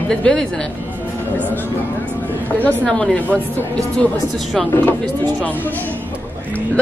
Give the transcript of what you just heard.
There's Baileys in it. There's no cinnamon in it, but it's too strong. The coffee is too strong.